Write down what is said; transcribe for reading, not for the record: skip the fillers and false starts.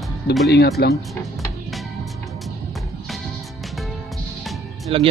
Double ingat lang. Nilagyan.